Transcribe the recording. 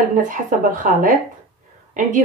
البنات حسب الخليط. عندي.